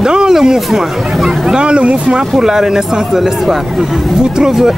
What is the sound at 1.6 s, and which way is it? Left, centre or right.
Speech, right.